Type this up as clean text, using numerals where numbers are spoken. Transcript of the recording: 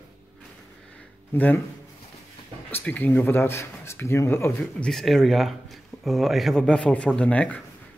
Then, speaking of that, speaking of this area, I have a baffle for the neck.